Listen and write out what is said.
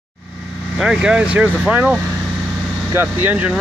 All right, guys, here's the final. Got the engine